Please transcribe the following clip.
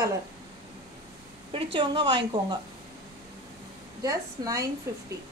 Colour பிடிச்சவங்க வாங்கிக்கோங்க. Just 950.